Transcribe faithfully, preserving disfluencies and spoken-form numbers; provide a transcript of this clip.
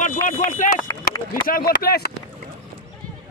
Good, good, good place. Vishal, good place.